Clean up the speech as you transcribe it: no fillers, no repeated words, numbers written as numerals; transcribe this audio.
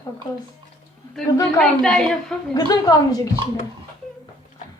Kokos. Dur, Gıdım gülmekten kalmayacak. yapamıyorum. Gıdım kalmayacak içinde.